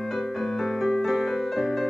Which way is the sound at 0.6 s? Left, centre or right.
Centre.